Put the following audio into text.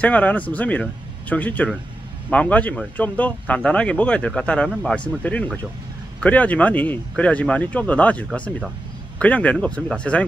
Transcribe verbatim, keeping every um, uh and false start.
생활하는 씀씀이를, 정신줄을, 마음가짐을 좀 더 단단하게 먹어야 될 것 같다라는 말씀을 드리는 거죠. 그래야지만이 그래야지만이 좀 더 나아질 것 같습니다. 그냥 되는 거 없습니다. 세상에.